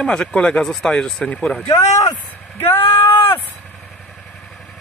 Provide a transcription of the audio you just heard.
Ma, że kolega zostaje, że sobie nie poradzi. Gaz! Gaz!